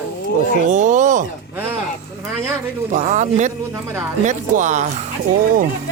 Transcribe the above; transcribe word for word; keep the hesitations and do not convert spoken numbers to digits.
โอ้โห อ่ามันหายากในรุ่น ปาดเม็ด รุ่นธรรมดา เม็ดกว่า โอ้